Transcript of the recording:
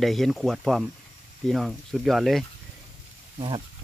ได้เห็นขวดพร้อม พี่น้อง สุดยอดเลยนะครับ